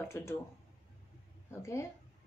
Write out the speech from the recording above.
Have to do. Okay?